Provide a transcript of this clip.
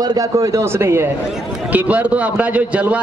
का कोई दोष नहीं है, कीपर तो अपना जो जलवा।